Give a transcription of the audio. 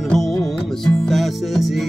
Home as fast as he